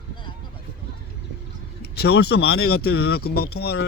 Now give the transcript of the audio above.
제월섬 안에 갔더니 금방 통화를.